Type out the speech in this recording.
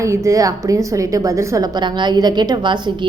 இது அப்படின்னு சொல்லிட்டு பதில் சொல்ல போகிறாங்க. இதை கேட்ட வாசுகி.